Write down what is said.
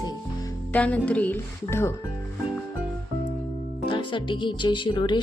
त्यानंतर येईल ढ. त्यासाठी घ्यायचे शिरोरेषा.